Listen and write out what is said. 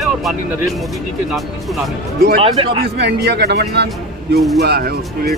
और माननीय नरेंद्र मोदी जी के नाम की सुनामी। 2024 में इंडिया गठबंधन जो हुआ है उसको।